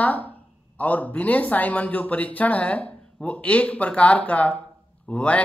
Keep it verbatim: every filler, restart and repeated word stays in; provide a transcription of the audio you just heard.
और बिने साइमन जो परीक्षण है वो एक प्रकार का।